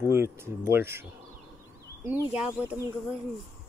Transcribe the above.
Будет больше. Ну, я об этом говорю.